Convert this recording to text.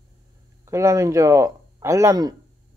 그러려면 이제 알람.